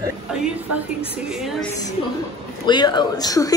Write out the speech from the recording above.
Are you fucking serious? We are literally.